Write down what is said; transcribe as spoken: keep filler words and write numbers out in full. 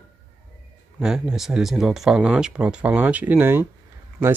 né? Nas saídas do alto-falante para o alto-falante e nem nas